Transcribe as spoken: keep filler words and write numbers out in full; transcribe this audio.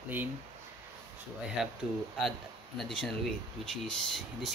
Flame. So I have to add an additional weight, which is in this